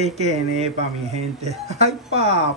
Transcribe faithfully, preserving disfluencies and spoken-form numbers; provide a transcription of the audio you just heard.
Qué nepa, mi gente. Ay, papá.